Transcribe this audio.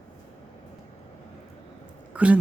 그런.